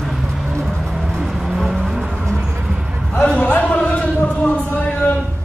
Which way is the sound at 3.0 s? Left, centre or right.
Centre.